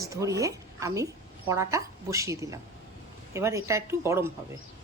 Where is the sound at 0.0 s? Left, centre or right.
Centre.